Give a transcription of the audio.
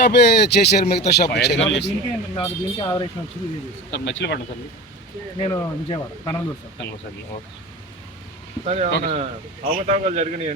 షాపే చేశారు, మిగతా షాప్ చేయలేదు. నాకు దీనికి ఆపరేషన్ వచ్చింది, ఇదే చేశాను. Sir, Machilipatnam sir. నేను Vijayawada, Penamaluru sir. Sir, okay. Sir, ఏమన్నా అవకతవకలు జరిగినాయి?